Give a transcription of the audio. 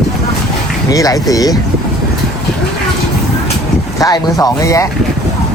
มีหลายสี ใช่มือสองเยอะแยะ